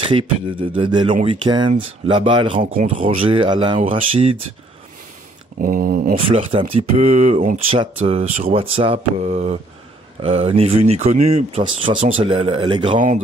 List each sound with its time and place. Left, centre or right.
0.0 s beatboxing: centre
0.7 s speech: centre
2.6 s speech: right
5.6 s speech: right
6.1 s speech: right